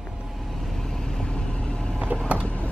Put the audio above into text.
(no speech)